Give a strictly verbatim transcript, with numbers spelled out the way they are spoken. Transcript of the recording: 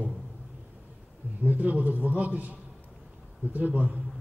Не треба тут вагатись, не треба.